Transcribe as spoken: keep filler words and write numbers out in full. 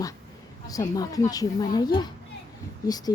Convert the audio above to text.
Сама ключі в мене є. Їсти.